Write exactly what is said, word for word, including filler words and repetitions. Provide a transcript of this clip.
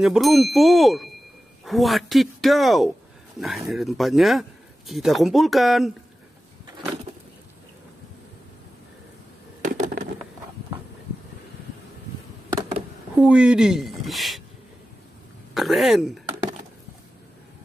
Berlumpur. Wadidaw. Nah, ini ada tempatnya. Kita kumpulkan. Widih, keren.